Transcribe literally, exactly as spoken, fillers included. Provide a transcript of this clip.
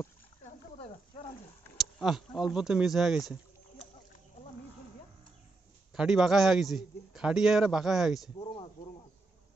আহ, অল্পতে মিস হয়ে গেছে। খাটি বাঁকা হয়ে গেছে, খাটি এবারে বাঁকা হয়ে গেছে। বড় মাছ, বড় মাছ।